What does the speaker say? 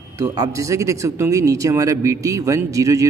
तो आप जैसा कि देख सकते होंगे नीचे हमारा BT100।